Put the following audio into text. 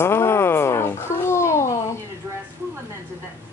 Oh. Cool.